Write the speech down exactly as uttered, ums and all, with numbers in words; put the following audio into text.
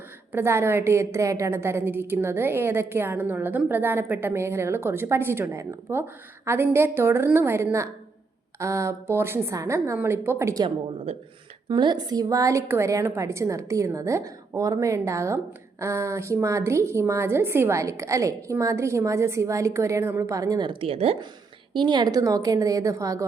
പ്രധാനമായിട്ട് എത്രയായിട്ടാണ് തരംതിരിക്കുന്നത്, ഏതൊക്കെയാണെന്നുള്ളതും പ്രധാനപ്പെട്ട മേഖലകൾ കുറച്ച് പഠിച്ചിട്ടുണ്ടായിരുന്നു. അപ്പോൾ അതിന്റെ തുടർന്ന് വരുന്ന പോർഷൻസാണ് നമ്മളിപ്പോൾ പഠിക്കാൻ പോകുന്നത്. നമ്മൾ സിവാലിക് വരെയാണ് പഠിച്ച് നിർത്തിയിരുന്നത്. ഓർമ്മയുണ്ടാകും, ഹിമാദ്രി, ഹിമാചൽ, സിവാലിക് അല്ലേ? ഹിമാദ്രി, ഹിമാചൽ, സിവാലിക് വരെയാണ് നമ്മൾ പറഞ്ഞു നിർത്തിയത്. ഇനി അടുത്ത് നോക്കേണ്ടത് ഏത് ഭാഗം?